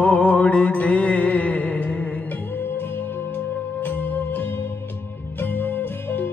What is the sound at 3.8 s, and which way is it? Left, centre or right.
Music, left.